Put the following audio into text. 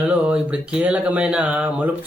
ఇప్పుడు కీలకమైన మలుపు.